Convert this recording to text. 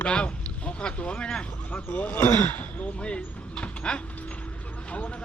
ดาวเอาค่าตั๋วไหมนะ ค่าตั๋วก็รวมให้ ฮะ เอานะ